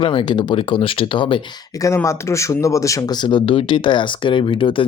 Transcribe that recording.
কিন্তু পরীক্ষা অনুষ্ঠিত হবে। এখানে মাত্র শূন্য পদের সংখ্যা ছিল 2টি, তাই আজকের এই ভিডিওতে।